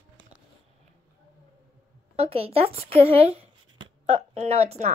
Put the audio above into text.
Okay, that's good. Oh, no, it's not.